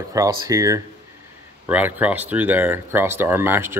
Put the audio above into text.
Across here, right across through there, across to our master.